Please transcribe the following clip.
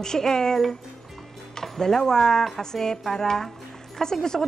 Shiel. Dalawa, kasi gusto ko.